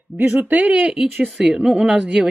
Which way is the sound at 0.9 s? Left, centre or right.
Centre.